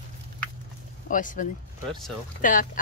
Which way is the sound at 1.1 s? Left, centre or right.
Left.